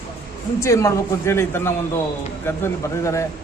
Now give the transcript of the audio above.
ಮುಂಚೆ ಏನು ಮಾಡಬೇಕು ಅಂತೇಳಿ ತನ್ನ ಒಂದು ಗ್ರಂಥದಲ್ಲಿ ಬರೆದಿದ್ದಾರೆ.